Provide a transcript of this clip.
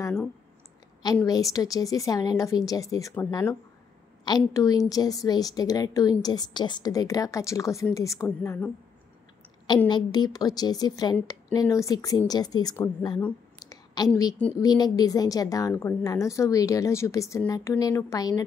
And waste వచ్చేసి 7.5 inches తీసుకుంటున్నాను. And 2 inches waste దగ్గర, 2 ఇంచెస్ చెస్ట్ దగ్గర ఖర్చుల కోసం తీసుకుంటున్నాను. And neck deep వచ్చేసి ఫ్రంట్ నేను 6 ఇంచెస్ తీసుకుంటున్నాను. And V neck design చేద్దాం అనుకుంటున్నాను. సో వీడియోలో చూపిస్తున్నట్టు నేను పైన